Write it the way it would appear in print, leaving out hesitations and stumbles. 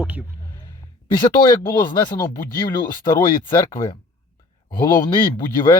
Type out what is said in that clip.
Років. Після того, як було знесено будівлю старої церкви, головний будівельник.